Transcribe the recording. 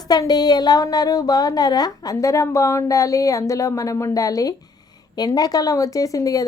నమస్తే అండి, ఎలా ఉన్నారు? బాగున్నారా? అందరం బాగుండాలి, అందులో మనం ఉండాలి. ఎండాకాలం వచ్చేసింది కదా.